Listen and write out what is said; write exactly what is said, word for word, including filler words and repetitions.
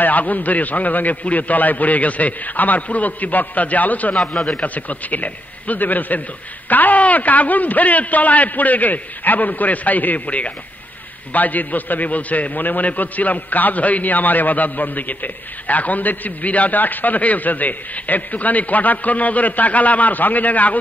আগুন ধরে সঙ্গে সঙ্গে পুড়ে তলায় পড়ে গেছে। আমার পূর্ববর্তী বক্তা যে আলোচনা আপনাদের কাছে করছিলেন, বুঝতে পেরেছেন তো? কাক আগুন ধরে তলায় পড়ে গে এমন করে ছাই হয়ে পড়ে গেল। বায়েজিদ বোস্তামী বলছে, মনে মনে করছিলাম কাজ হয়নি আমার এবাদত বন্দিগিতে, এখন দেখছি বিরাট অ্যাকশন হয়ে গেছে যে একটুখানি কটাক্ষ নজরে তাকালাম আর সঙ্গে সঙ্গে আগুন।